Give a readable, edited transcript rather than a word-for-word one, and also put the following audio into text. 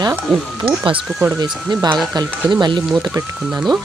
ఉప్పు, పసుపు కూడా వేసుకుని బాగా కలుపుకొని మళ్ళీ మూత పెట్టుకున్నాను.